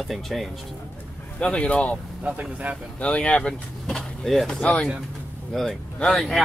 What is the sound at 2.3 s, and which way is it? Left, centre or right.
Speech, right.